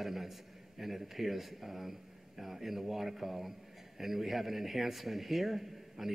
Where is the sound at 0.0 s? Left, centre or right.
Centre.